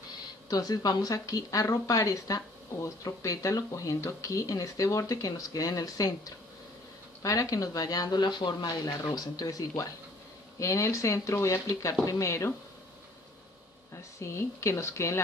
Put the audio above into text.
Entonces vamos aquí a arropar esta otro pétalo cogiendo aquí en este borde que nos queda en el centro, para que nos vaya dando la forma de la rosa. Entonces igual, en el centro voy a aplicar primero, así que nos quede en la